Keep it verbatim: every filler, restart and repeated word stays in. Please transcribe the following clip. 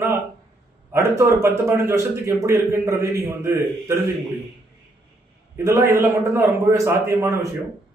அடுத்த ஒரு பத்து பதினஞ்சு வருஷத்துக்கு எப்படி இருக்குன்றதையும் நீங்கள் வந்து தெரிஞ்சுக்க முடியும். இதெல்லாம் இதில் மட்டும்தான் ரொம்பவே சாத்தியமான விஷயம்.